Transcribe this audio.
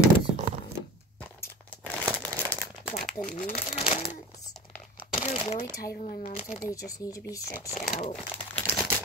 So, got the knee pads. These are really tight, but my mom said they just need to be stretched out.